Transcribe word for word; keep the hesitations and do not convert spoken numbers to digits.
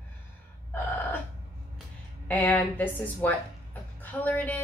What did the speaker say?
Uh, and this is what color it is.